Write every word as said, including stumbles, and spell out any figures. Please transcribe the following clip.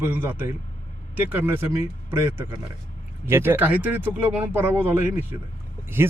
जाता येईल ते करण्याचा मी प्रयत्न करणार आहे. याच्या- काहीतरी चुकलं म्हणून पराभव झाला हे निश्चित आहे. हीच.